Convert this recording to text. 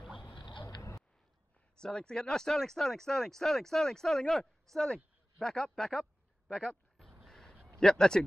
Sterling, no, Sterling, Sterling, Sterling, Sterling, Sterling, Sterling, no, Sterling. Back up, back up, back up. Yep, that's it.